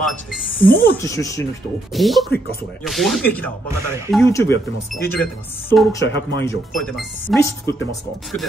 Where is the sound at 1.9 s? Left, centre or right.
Centre.